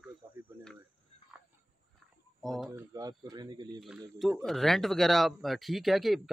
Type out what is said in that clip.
काफ़ी बने हुए हैं और रात को रहने के लिए बंदे। तो रेंट वगैरह ठीक है कि?